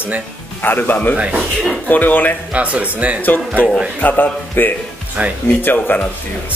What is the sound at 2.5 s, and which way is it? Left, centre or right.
Speech, right.